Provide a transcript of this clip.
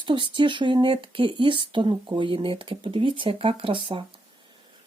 Товстішої нитки і з тонкої нитки. Подивіться, яка краса.